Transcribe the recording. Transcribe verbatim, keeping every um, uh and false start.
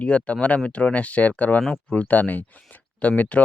Video તમારા મિત્રોને share કરવાનું ભૂલતા નહીં. તો મિત્રો.